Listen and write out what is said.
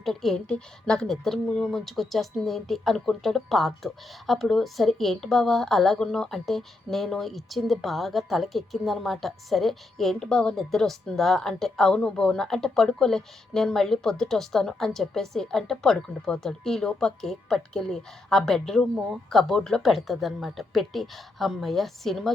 ఏంటి నాకు నిద్ర ముంచుకొచ్చేస్తుంది ఏంటి అనుకుంటాడు పార్థు. అప్పుడు సరే ఏంటి బావా అలాగున్నావు అంటే, నేను ఇచ్చింది బాగా తలకెక్కిందనమాట. సరే ఏంటి బావా నిద్ర వస్తుందా అంటే, అవును భువన అంటే పడుకోలే నేను మళ్ళీ పొద్దుట వస్తాను అని చెప్పేసి అంటే పడుకుండిపోతాడు. ఈ లోపు ఆ కేక్ పట్టుకెళ్ళి ఆ బెడ్రూము కబోర్డ్లో పెడుతుంది అనమాట. పెట్టి అమ్మయ్య సినిమా.